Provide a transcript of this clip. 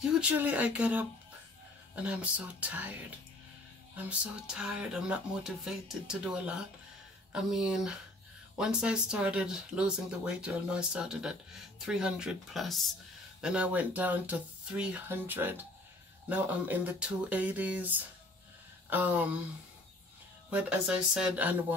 Usually I get up and I'm so tired. I'm so tired. I'm not motivated to do a lot. I mean, once I started losing the weight, you all know I started at 300 plus. Then I went down to 300. Now I'm in the 280s. But as I said, and